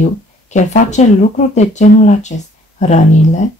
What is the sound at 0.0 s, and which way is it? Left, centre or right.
Speech, left.